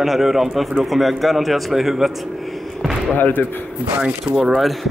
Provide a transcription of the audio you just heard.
Den här rampen, för då kommer jag garanterat slå i huvudet. Och här är typ bank to wallride.